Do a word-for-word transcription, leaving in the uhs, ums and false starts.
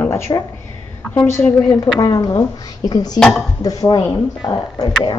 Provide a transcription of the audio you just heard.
Electric. So I'm just gonna go ahead and put mine on low. You can see the flame uh, right there.